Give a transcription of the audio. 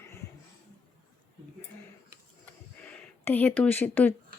तर हे तुळशी.